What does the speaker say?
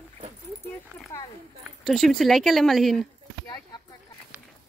Dann schieben Sie Leckerle mal hin. Ja, ich hab gar.